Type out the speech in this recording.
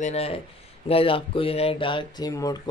देना है। गाइस आपको जो है dark theme mode को।